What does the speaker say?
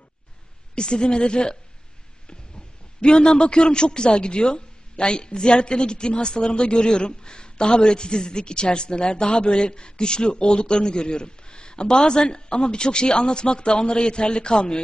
İstediğim hedefe bir yönden bakıyorum, çok güzel gidiyor. Yani ziyaretlerine gittiğim hastalarımda görüyorum. Daha böyle titizlik içerisindeler, daha böyle güçlü olduklarını görüyorum. Bazen ama birçok şeyi anlatmak da onlara yeterli kalmıyor.